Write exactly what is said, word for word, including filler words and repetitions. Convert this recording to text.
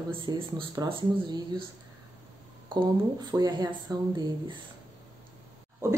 Vocês nos próximos vídeos como foi a reação deles.